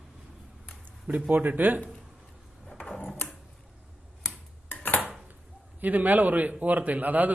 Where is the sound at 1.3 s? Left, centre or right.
Right.